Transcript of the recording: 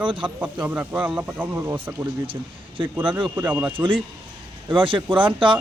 হাত পাততে হবে না। কোরআন আল্লাহ পাক এমনভাবে ব্যবস্থা করে দিয়েছেন, সেই কোরআনের উপরে আমরা চলি এবং সেই কোরআনটা।